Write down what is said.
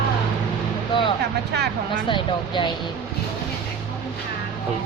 แล้วก็ ธรรมชาติของมัน มาใส่ดอกใหญ่อีก